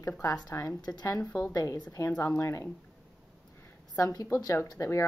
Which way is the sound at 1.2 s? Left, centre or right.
Left.